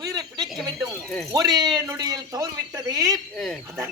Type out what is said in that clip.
உயிரை பிடிக்க வேண்டும். ஒரே நொடியில் தவறிவிட்டது.